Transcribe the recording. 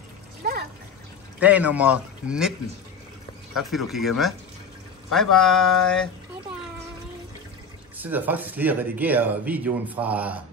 Look. Dag nummer 19. Tak fordi du kiggede med. Bye bye. Bye bye. Jeg sidder faktisk lige og redigerer videoen fra.